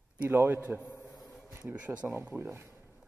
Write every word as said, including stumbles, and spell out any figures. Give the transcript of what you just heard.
Die Leute, liebe Schwestern und Brüder.